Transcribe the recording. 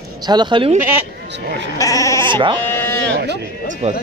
شحال اخالي؟ 7. تبارك.